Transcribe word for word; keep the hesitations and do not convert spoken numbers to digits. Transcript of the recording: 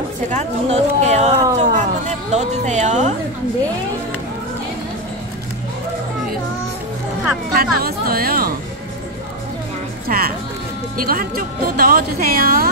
제가 한쪽 넣어줄게요. 한쪽 한번 해, 넣어주세요. 네. 다 넣었어요. 자, 이거 한쪽도 넣어주세요.